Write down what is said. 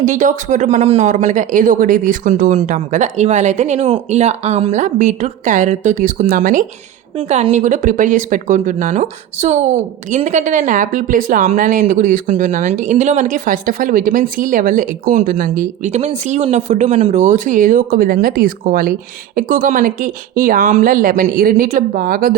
Detox water మనం నార్మల్గా ఏదో ఒకటి తీసుకుంటూ ఉంటాం కదా. ఇవాళ అయితే నేను ఇలా ఆమ్లా, బీట్రూట్, క్యారెట్తో తీసుకుందామని ఇంకా అన్నీ కూడా ప్రిపేర్ చేసి పెట్టుకుంటున్నాను. సో ఎందుకంటే నేను యాపిల్ ప్లేస్లో ఆమ్లానే ఎందుకు తీసుకుంటున్నాను అంటే ఇందులో మనకి first of all vitamin C level ఎక్కువ ఉంటుందండి. విటమిన్ సి ఉన్న ఫుడ్ మనం రోజు ఏదో ఒక విధంగా తీసుకోవాలి. ఎక్కువగా మనకి ఈ ఆమ్లా, లెమన్ ఈ రెండిట్లో బాగా